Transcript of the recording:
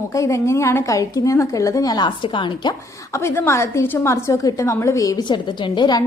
നോക്കാം ഇതെങ്ങനെയാണ് കഴിക്കുന്നതെന്നൊക്കെ ഉള്ളത് ഞാൻ ലാസ്റ്റ് കാണിക്കാം. അപ്പോൾ ഇത് തിരിച്ചും മറിച്ചുമൊക്കെ ഇട്ട് നമ്മൾ വേവിച്ചെടുത്തിട്ടുണ്ട്.